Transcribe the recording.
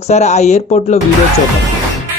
ఒకసారి ఆ ఎయిర్పోర్ట్లో వీడియో చూద్దాం.